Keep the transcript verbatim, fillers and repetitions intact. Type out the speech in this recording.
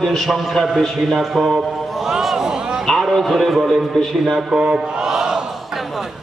সংখ্যা বেশি না কম? আরো জোরে বলেন, বেশি না কম?